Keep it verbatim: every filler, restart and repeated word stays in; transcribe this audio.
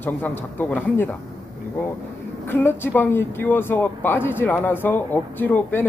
정상 작동을 합니다. 그리고 클러치방이 끼워서 빠지질 않아서 억지로 빼내.